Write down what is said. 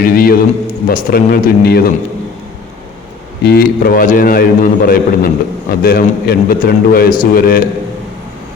എഴുതിയതും വസ്ത്രങ്ങൾ തുന്നിയതും ഈ പ്രവാചകനായിരുന്നു എന്ന് പറയപ്പെടുന്നുണ്ട്. അദ്ദേഹം 82 വയസ്സുവരെ.